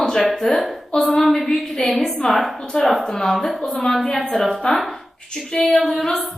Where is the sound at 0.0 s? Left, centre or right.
Centre.